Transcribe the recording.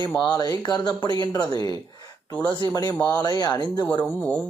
மாலை கருதப்படுகின்றது. துளசிமணி மாலை அணிந்து வரும்.